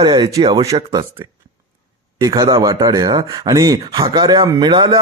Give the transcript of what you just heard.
याची आवश्यकता असते. एखादा वाटाड्या आणि हाकाऱ्या मिळाल्या.